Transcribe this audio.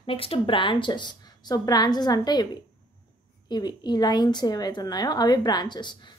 Next branches. So branches అంటే ఇవి ఈ లైన్స్ ఏవైతే ఉన్నాయో అవి బ్రాంచెస్.